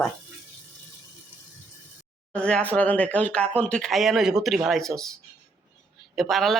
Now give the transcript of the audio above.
যে আসর আজান দেখা কাকন তুই খাইয়া নয় যে কতুরি ভালাইছস এ পাড়া।